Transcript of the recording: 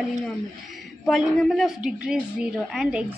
Polynomial of degree 0 and